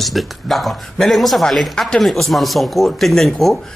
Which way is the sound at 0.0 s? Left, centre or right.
Centre.